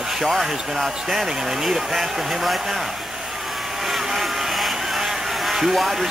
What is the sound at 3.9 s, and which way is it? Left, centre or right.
Vehicle, centre.